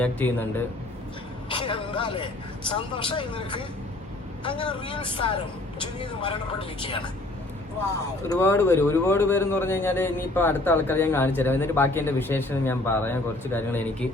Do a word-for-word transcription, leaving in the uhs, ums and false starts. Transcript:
React ചെയ്യുന്നുണ്ട്. എന്താലേ സന്തോഷമായി നിനക്ക്? അങ്ങനെ റീൽസ് താരം ജുനൈദ് മരണപ്പെട്ടിരിക്കുകയാണ്. ഒരുപാട് പേര് ഒരുപാട് പേരെന്ന് പറഞ്ഞു കഴിഞ്ഞാൽ ഇനിയിപ്പോൾ അടുത്ത ആൾക്കാരെ ഞാൻ കാണിച്ചു തരാം. എന്നിട്ട് ബാക്കി എന്റെ വിശേഷം ഞാൻ പറയാം. കുറച്ച് കാര്യങ്ങൾ എനിക്ക്.